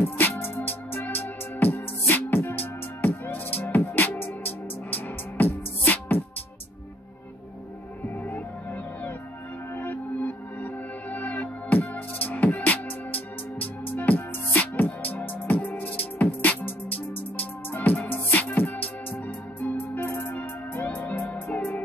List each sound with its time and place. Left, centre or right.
0.0 s music: left
8.0 s music: left
9.8 s music: left